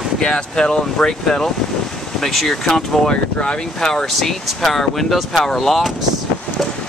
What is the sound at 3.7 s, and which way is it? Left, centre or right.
Speech, centre.